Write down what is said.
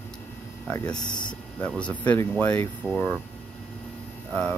I guess that was a fitting way for